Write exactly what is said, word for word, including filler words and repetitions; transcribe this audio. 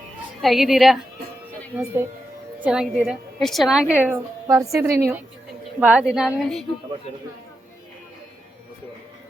ಹೇಗಿದ್ದೀರಾ? ನಮಸ್ತೆ, ಚೆನ್ನಾಗಿದ್ದೀರಾ? ಎಷ್ಟು ಚೆನ್ನಾಗಿ ಬರ್ಸಿದ್ರಿ ನೀವು ಭಾಳ ದಿನ ಆದ್ಮೇಲೆ.